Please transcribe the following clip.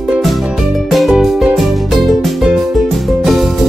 (no speech)